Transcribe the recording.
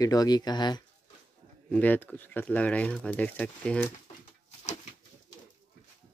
Doggy का है, बेहद खूबसूरत लग रहा है, यहाँ पर देख सकते हैं।